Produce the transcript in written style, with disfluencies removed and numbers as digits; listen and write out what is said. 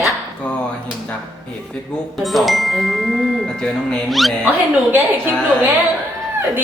ก็เห็นจากเพจ Facebook TikTok มาเจอน้องเนนนี่แหละ อ๋อเห็นหนูแกเห็นคลิปหนูแก